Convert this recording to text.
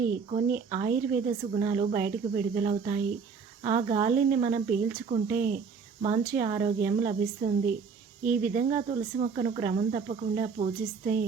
కొన్ని ఆయుర్వేద సుగుణాలు బయటకు విడుదలవుతాయి. ఆ గాలిని మనం పీల్చుకుంటే మంచి ఆరోగ్యం లభిస్తుంది. ఈ విధంగా తులసి మొక్కను క్రమం తప్పకుండా పూజిస్తే.